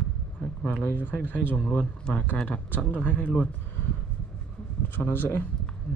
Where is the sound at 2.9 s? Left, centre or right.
Left.